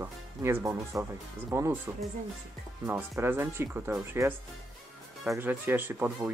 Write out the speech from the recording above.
Nie z bonusowej, z bonusu. Prezencik. No, z prezenciku to już jest. Także cieszy podwójnie.